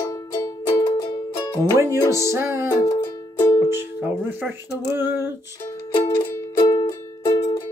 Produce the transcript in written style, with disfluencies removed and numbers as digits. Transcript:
And when you're sad, I'll refresh the words.